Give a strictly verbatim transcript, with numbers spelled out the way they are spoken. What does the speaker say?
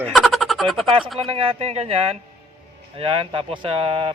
So ipapasok lang ng natin ganyan. Ayan, tapos sa uh,